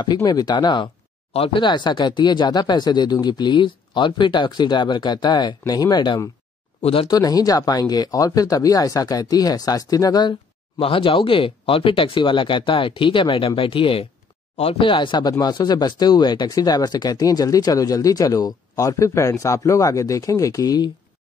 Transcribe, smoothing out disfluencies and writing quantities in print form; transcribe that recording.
Traffic में बिताना। और फिर आयशा कहती है ज़्यादा पैसे दे दूंगी प्लीज़। और फिर टैक्सी ड्राइवर कहता है नहीं मैडम, उधर तो नहीं जा पाएंगे। और फिर तभी आयशा कहती है शास्त्री नगर वहाँ जाओगे? और फिर टैक्सी वाला कहता है ठीक है मैडम बैठिए। और फिर आयशा बदमाशों से बचते हुए टैक्सी ड्राइवर से कहती है जल्दी चलो जल्दी चलो। और फिर फ्रेंड्स आप लोग आगे देखेंगे कि।